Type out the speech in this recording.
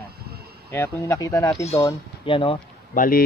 Kaya kung nakita natin doon, yan o, bali.